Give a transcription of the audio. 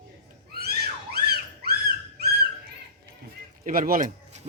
এবার বলেন।